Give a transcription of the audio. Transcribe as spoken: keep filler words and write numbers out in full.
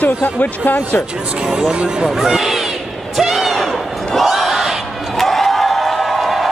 To a con- which concert? One Republic. Three, two, one.